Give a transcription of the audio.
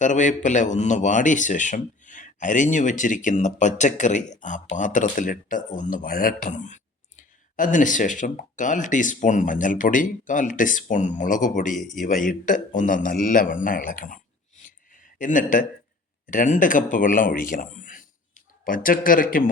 കറിവേപ്പില ഒന്ന് വാടിയ ശേഷം അരിഞ്ഞു വച്ചിരിക്കുന്ന പച്ചക്കറി ആ പാത്രത്തിലിട്ട് ഒന്ന് വഴറ്റണം. അതിനുശേഷം 1/4 ടീസ്പൂൺ മഞ്ഞൾപ്പൊടി, 1/4 ടീസ്പൂൺ മുളക് പൊടി ഇവയിട്ട് ഒന്ന് നല്ലവണ്ണം ഇളക്കണം. എന്നിട്ട് 2 കപ്പ് വെള്ളം ഒഴിക്കണം. പച്ചക്കറിക്ക്.